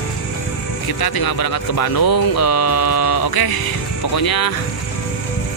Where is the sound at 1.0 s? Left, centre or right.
Left.